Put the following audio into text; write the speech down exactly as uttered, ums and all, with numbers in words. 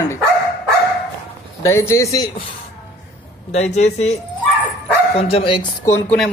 దయచేసి దయచేసి కొంచెం ఎగ్స్ కొనుక్కునే.